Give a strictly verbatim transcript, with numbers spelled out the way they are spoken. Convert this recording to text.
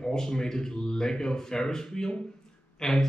Automated Lego Ferris wheel, and